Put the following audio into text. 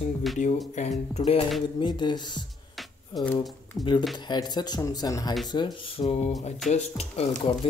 Video, and today I have with me this Bluetooth headset from Sennheiser. So I just got this.